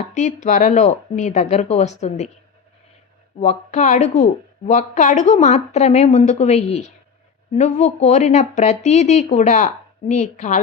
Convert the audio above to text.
అతి త్వరలో నీ దగ్గరకు వస్తుంది. ఒక్క అడుగు, ఒక్క అడుగు మాత్రమే ముందుకు వెయ్యి. నువ్వు కోరిన ప్రతీదీ కూడా నీ కాళ్ళ.